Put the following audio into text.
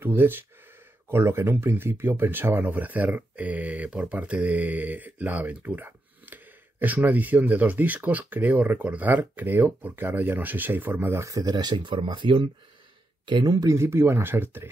Con lo que en un principio pensaban ofrecer por parte de la aventura. Es una edición de dos discos, creo recordar, porque ahora ya no sé si hay forma de acceder a esa información, que en un principio iban a ser tres.